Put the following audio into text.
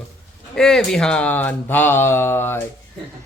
એ વિહાન ભાઈ.